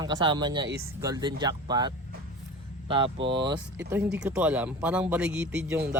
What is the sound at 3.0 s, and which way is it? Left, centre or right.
Speech, right.